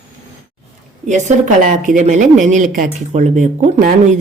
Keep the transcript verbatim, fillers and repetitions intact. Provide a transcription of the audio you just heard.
ಹೆಸರು ಕಾಳು ಹಾಕಿದ ಮೇಲೆ ನೆನೆಲಿಕ್ಕೆ ಹಾಕಿಕೊಳ್ಬೇಕು. ನಾನು.